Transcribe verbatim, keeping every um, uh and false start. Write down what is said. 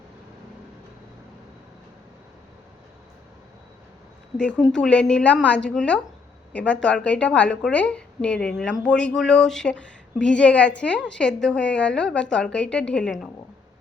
দেখুন তুলে নিলাম মাছগুলো। এবার তরকারিটা ভালো করে নেড়ে নিলাম। বড়িগুলো ভিজে গেছে, সেদ্ধ হয়ে গেল। এবার তরকারিটা ঢেলে নেব।